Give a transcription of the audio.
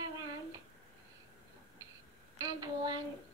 Around and one.